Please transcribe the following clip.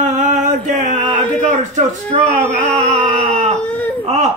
Damn, Dakota's so strong. Ah! Ah!